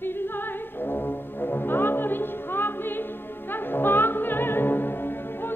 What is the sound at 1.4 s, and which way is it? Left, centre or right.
Music, left.